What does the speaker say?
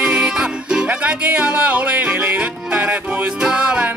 Ja kaikki ala tyttäret muistaa.